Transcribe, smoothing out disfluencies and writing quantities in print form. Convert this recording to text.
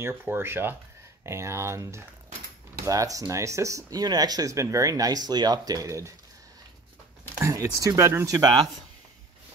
Your Porsche, and that's nice. This unit actually has been very nicely updated. It's 2 bedroom, 2 bath.